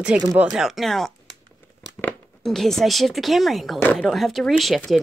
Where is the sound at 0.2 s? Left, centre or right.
Centre.